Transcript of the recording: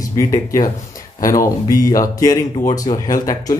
Be take care, be caring towards your health actually.